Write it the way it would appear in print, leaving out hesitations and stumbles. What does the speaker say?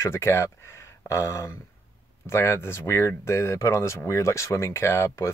Of the cap. It's like this weird, they put on this weird like swimming cap with